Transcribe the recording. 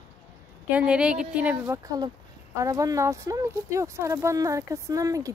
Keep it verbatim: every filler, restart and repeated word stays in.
Gel nereye gittiğine bir bakalım. Arabanın altına mı gitti yoksa arabanın arkasına mı gitti?